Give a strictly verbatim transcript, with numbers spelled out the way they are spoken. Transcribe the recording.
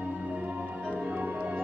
(no speech)